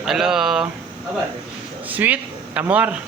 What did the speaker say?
Hello. Sweet, amor.